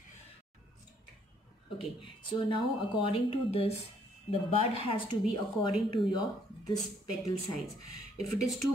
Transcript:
Okay, so now according to this, the bud has to be according to your this petal size. If it is too